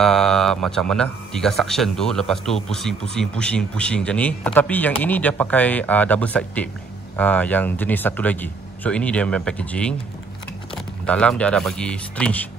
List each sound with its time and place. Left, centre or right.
0.0 s speech: centre